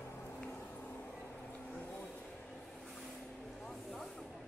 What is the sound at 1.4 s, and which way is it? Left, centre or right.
Vehicle, left.